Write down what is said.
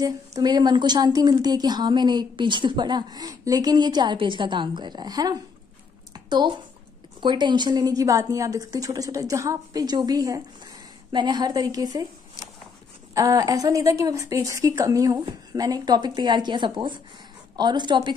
तो मेरे मन को शांति मिलती है कि हाँ मैंने एक पेज तो पढ़ा, लेकिन ये 4 पेज का काम कर रहा है, है ना। तो कोई टेंशन लेने की बात नहीं है। आप देख सकते हो छोटा छोटा जहाँ पे जो भी है, मैंने हर तरीके से, ऐसा नहीं था कि मेरे पास पेजेस की कमी हो। मैंने एक टॉपिक तैयार किया सपोज, और उस टॉपिक